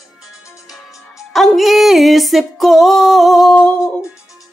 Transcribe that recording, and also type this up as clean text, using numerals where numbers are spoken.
Ang isip ko.